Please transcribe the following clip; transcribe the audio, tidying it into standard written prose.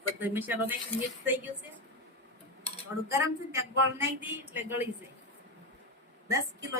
બધો મસાલો નાખી મિક્સ થઈ ગયું છે. થોડું ગરમ છે ત્યાં ગોળ નાખી દઈએ એટલે ગળી જાય. 10 કિલો.